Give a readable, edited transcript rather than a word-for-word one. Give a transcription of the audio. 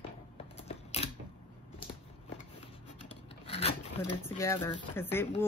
Put it together because it will.